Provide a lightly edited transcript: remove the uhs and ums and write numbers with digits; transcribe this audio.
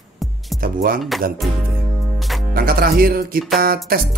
Kita buang, ganti gitu ya. Langkah terakhir kita tes.